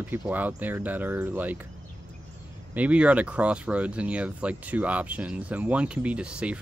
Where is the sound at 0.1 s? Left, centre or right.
Centre.